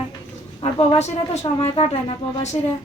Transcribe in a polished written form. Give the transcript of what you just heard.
আর প্রবাসীরা তো সময় কাটায় না, প্রবাসীরা।